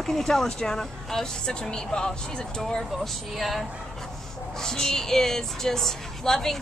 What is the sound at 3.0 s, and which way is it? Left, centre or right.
Speech, centre.